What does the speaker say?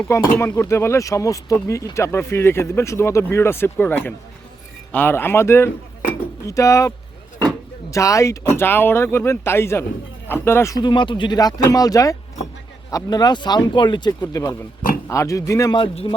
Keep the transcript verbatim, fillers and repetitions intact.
কম প্রমাণ করতে পারলে সমস্ত ইট আপনারা ফ্রি রেখে দেবেন, শুধুমাত্র ভিডিওটা সেভ করে রাখেন। আর আমাদের এটা যাই যা অর্ডার করবেন তাই যাবে। আপনারা শুধুমাত্র যদি রাত্রে মাল যায় আপনারা sound quality check করতে পারবেন, আর যদি দিনে মাল যদি।